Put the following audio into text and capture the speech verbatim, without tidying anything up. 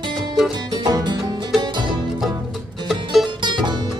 (no speech)